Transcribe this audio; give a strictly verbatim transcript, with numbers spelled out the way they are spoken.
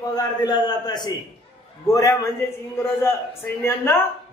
पगार दिला जात असे. गोऱ्या म्हणजेच इंग्रज सैन्यांना.